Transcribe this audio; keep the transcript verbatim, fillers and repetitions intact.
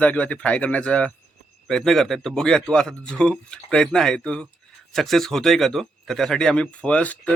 किंवा ते फ्राय करण्याचा प्रयत्न करतायत. तर बघूया तो आता जो प्रयत्न आहे तो सक्सेस होतोय का तो. तर त्यासाठी आम्ही फर्स्ट.